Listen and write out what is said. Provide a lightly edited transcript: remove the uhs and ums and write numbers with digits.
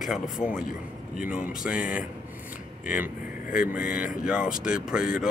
California. You know what I'm saying? And hey, man, y'all stay prayed up.